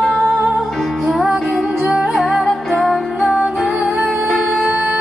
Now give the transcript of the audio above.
약인 줄 알았던 너는.